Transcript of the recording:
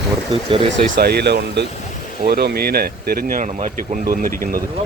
അവർക്ക് ചെറിയ സൈസ് അയില ഉണ്ട്. ഓരോ മീനെ തിരഞ്ഞാണ് മാറ്റി കൊണ്ടുവന്നിരിക്കുന്നത്.